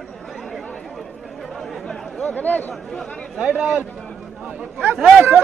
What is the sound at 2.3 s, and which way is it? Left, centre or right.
Speech, left.